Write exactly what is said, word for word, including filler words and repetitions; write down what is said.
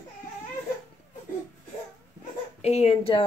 And, uh,